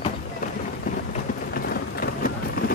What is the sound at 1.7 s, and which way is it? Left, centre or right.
Clip-clop, left.